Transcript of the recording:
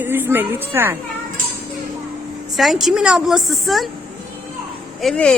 Üzme lütfen. Sen kimin ablasısın? Evet.